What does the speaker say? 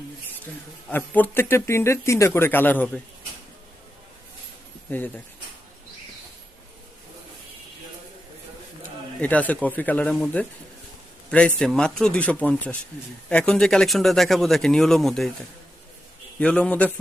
আর প্রত্যেকটা প্রিন্টের তিনটা করে কালার হবে। এই যে দেখ, এটা আছে কফি কালারের মধ্যে, প্রাইস সেম মাত্র 250। এখন যে কালেকশনটা দেখাবো দেখেন ইয়েলোর মধ্যে, এটা ইয়েলোর মধ্যে।